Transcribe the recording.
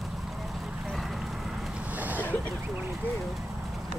So what you want to do.